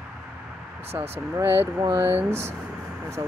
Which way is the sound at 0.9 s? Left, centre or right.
Right.